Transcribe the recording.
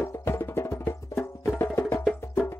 (no speech)